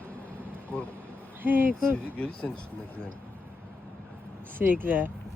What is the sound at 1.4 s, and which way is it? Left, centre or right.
Speech, right.